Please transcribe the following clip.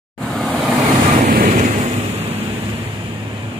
(no speech)